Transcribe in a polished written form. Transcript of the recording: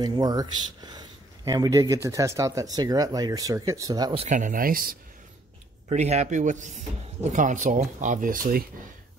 Works. And we did get to test out that cigarette lighter circuit, so that was kind of nice. Pretty happy with the console, obviously.